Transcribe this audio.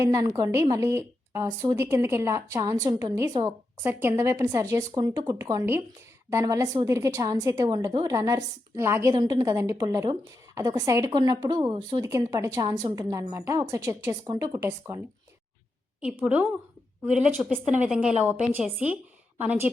అనుకోండి మళ్ళీ సూది కిందకి వెళ్ళే ఛాన్స్ ఉంటుంది. సో ఒకసారి కింద వైపున సరి చేసుకుంటూ కుట్టుకోండి, దానివల్ల సూది ఇరిగే ఛాన్స్ అయితే ఉండదు. రన్నర్స్ లాగేది ఉంటుంది కదండి పుల్లరు, అది ఒక సైడ్కి ఉన్నప్పుడు సూది కింద పడే ఛాన్స్ ఉంటుంది అనమాట. ఒకసారి చెక్ చేసుకుంటూ కుట్టేసుకోండి. ఇప్పుడు వీడియోలో చూపిస్తున్న విధంగా ఇలా ఓపెన్ చేసి మనం